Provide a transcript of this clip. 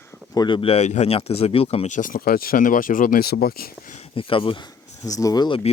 Полюбляють ганяти за білками. Чесно кажучи, ще не бачив жодної собаки, яка би зловила білку.